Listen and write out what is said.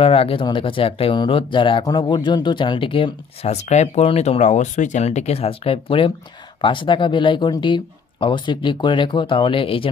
আগে তোমাদের কাছে একটাই অনুরোধ, যারা এখনও পর্যন্ত চ্যানেলটিকে সাবস্ক্রাইব করোনি তোমরা অবশ্যই চ্যানেলটিকে সাবস্ক্রাইব করে পাশে থাকা বেল আইকনটি অবশ্যই ক্লিক করে রেখো, তাহলে এই।